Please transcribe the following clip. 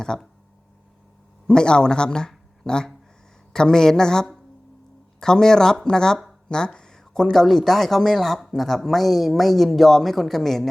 นะครับ ไม่เอานะครับนะเขมรนะครับ เขาไม่รับนะครับนะคนเกาหลีใต้เขาไม่รับนะครับ ไม่ยินยอมให้คนเขมร